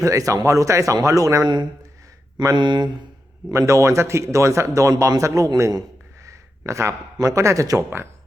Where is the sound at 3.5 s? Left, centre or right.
Right.